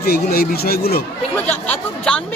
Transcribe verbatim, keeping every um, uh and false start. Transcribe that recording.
এগুলো এই বিষয়গুলো এগুলো জা- এত জানবে।